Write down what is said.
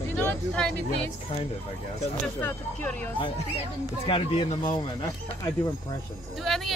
Do you know what time it is? Yeah, it's kind of, I guess. Just out of curiosity. It's got to be in the moment. I do impressions. Do any